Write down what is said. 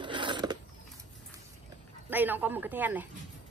Đây nó có một cái then này.